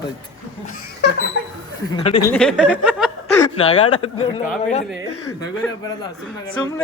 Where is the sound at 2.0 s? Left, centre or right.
Centre.